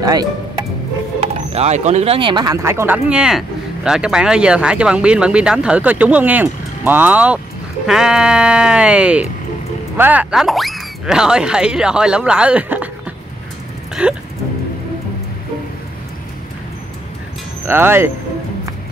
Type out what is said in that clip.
Đây. Rồi con đứng đó nghe, bác Hạnh thải con đánh nha. Rồi các bạn ơi, giờ thải cho bạn Pin, bạn Pin đánh thử coi trúng không nghe. 1 2 3 đánh. Rồi hãy rồi lụm lại. Rồi.